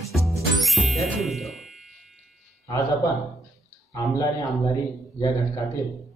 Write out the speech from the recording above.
विद्यार्थी मित्र, आज आपण आम्ल आणि आम्लारी या घटकातील.